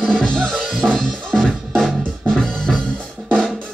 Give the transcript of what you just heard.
(no speech)